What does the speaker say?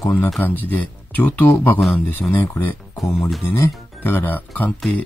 こんな感じで、上等箱なんですよね、これ、コウモリでね。だから、鑑定。